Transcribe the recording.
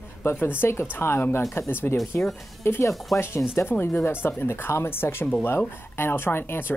But for the sake of time, I'm going to cut this video here. If you have questions, definitely leave that stuff in the comment section below, and I'll try and answer